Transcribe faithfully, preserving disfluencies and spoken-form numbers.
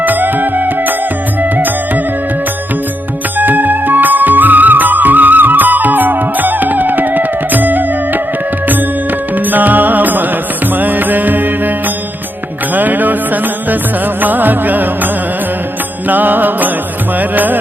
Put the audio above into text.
नामस्मरण घडो संत समागम, नामस्मरण.